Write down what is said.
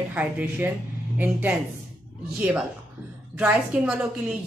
Hydration intense, ये वाला dry skin वालों के लिए।